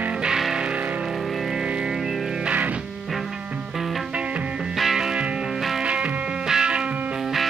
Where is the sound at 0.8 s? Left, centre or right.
Right.